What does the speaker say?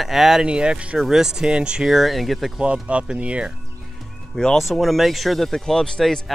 Add any extra wrist hinge here and get the club up in the air. We also want to make sure that the club stays